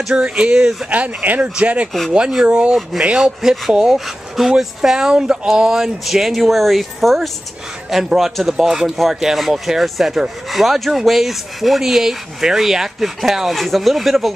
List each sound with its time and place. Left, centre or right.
0.1 s speech: right
0.8 s speech: right; by 14.3 s centre